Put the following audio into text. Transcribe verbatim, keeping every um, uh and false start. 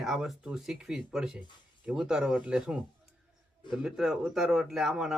આ વસ્તુ શીખવી જ પડશે કે ઉતારો એટલે શું. તો મિત્ર, ઉતારો એટલે આમાં.